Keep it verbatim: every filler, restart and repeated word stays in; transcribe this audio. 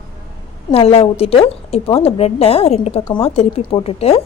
நல்லா ஊற்றிட்டு இப்போ அந்த ப்ரெட்டை ரெண்டு பக்கமாக திருப்பி போட்டுட்டு.